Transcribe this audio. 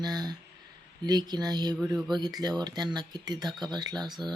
लेकीनं हे व्हिडिओ बघितल्यावर त्यांना किती धक्का बसला असं.